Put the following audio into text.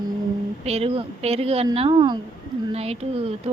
పెరుగు అన్నం నైటు.